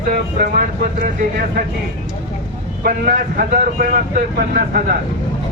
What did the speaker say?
प्रमाणपत्र देण्यासाठी 50,000 रुपये मागतोय, 50,000.